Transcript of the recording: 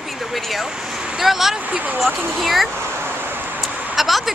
The video. There are a lot of people walking here. About the